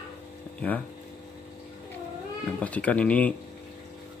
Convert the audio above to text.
Ya. Dan pastikan ini.